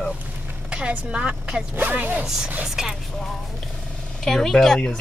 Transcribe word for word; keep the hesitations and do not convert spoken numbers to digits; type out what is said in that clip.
Cause my, cause mine is, is kind of long. Can we Your belly go? is